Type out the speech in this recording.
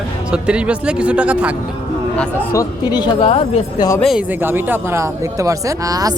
36 বেচলে কিছু টাকা থাকবে। আচ্ছা, 36,000 বেচতে হবে। এই যে গাভীটা আপনারা দেখতে পাচ্ছেন।